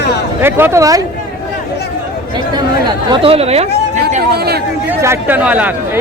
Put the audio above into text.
এ কত ভাই? কত হলো ভাইয়া? 4টা 9 লাখ।